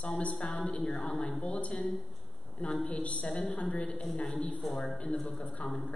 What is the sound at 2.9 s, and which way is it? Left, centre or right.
Speech, left.